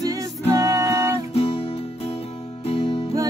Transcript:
Is love.